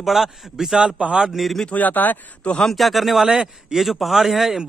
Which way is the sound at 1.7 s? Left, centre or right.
Left.